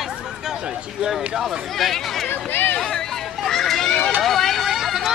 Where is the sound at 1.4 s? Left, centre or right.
Centre.